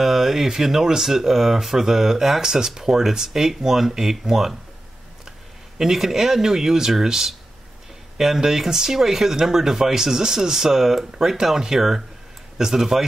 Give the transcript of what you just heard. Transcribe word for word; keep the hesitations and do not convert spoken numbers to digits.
Uh, if you notice uh, for the access port, it's eight one eight one. And you can add new users, and uh, you can see right here the number of devices. This is uh, right down here is the device.